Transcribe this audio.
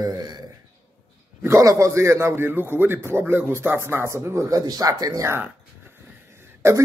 Because all of us here now, we dey look where the problem go start now. Some people got the shout anyhow.